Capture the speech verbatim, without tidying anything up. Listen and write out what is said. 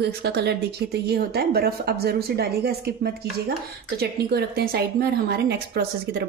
इसका कलर देखिए तो ये होता है। बर्फ़ आप ज़रूर से डालिएगा, स्किप मत कीजिएगा। तो चटनी को रखते हैं साइड में और हमारे नेक्स्ट प्रोसेस की तरफ।